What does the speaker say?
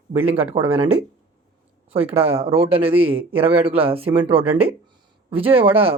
Building కట్టుకోవడమేనండి. So ఇక్కడ road అనేది 20 అడుగుల సిమెంట్ రోడ్ అండి. విజయవాడ.